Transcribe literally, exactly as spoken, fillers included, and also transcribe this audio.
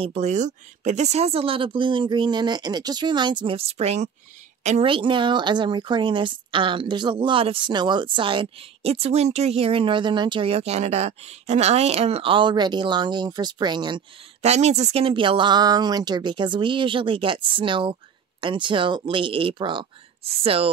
Blue, but this has a lot of blue and green in it, and it just reminds me of spring. And right now, as I'm recording this, um, there's a lot of snow outside. It's winter here in Northern Ontario, Canada, and I am already longing for spring. And that means it's gonna be a long winter because we usually get snow until late April. So